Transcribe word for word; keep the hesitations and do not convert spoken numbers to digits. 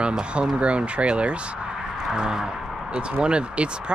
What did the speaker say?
From Homegrown Trailers. Uh, it's one of, it's probably